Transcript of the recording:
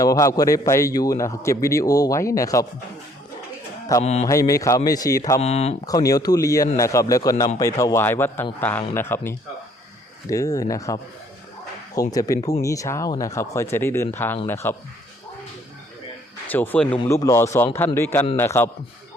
ภาพก็ได้ไปอยู่นะครับเก็บวิดีโอไว้นะครับ ทำให้แม่ขาวแม่ชีทำข้าวเหนียวทุเรียนนะครับ แล้วก็นำไปถวายวัดต่างๆนะครับนี่ เด้อนะครับ คงจะเป็นพรุ่งนี้เช้านะครับค่อยจะได้เดินทางนะครับ โชเฟอร์หนุ่มรูปหล่อสองท่านด้วยกันนะครับ